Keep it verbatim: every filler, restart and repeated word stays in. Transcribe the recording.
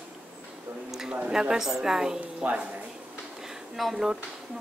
แล้วก็ใส่ รส